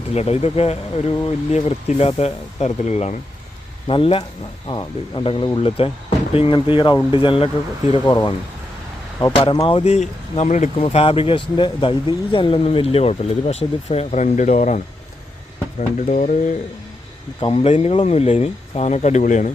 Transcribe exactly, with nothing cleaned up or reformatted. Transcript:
ഇല്ല കേട്ടോ. ഇതൊക്കെ ഒരു വലിയ വൃത്തിയില്ലാത്ത തരത്തിലുള്ളതാണ്. നല്ല ആ ഇത് കണ്ടങ്ങൾ ഉള്ളിലത്തെ ഇപ്പം ഇങ്ങനത്തെ ഈ റൗണ്ട് ജനലൊക്കെ തീരെ കുറവാണ്. അപ്പോൾ പരമാവധി നമ്മൾ എടുക്കുമ്പോൾ ഫാബ്രിക്കേഷന്റെ ഇതാ ഇത് ഈ ജനലൊന്നും വലിയ കുഴപ്പമില്ല. ഇത് പക്ഷേ ഇത് ഫ്രണ്ട് ഡോറാണ്. ഫ്രണ്ട് ഡോറ് കംപ്ലൈൻറ്റുകളൊന്നുമില്ല ഇതിന്, സാധനമൊക്കെ അടിപൊളിയാണ്.